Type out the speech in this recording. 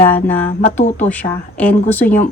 Na matuto siya and gusto niyo.